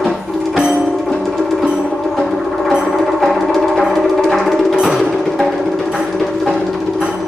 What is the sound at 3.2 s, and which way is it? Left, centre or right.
Music, centre.